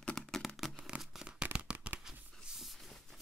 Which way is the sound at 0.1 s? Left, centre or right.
Centre.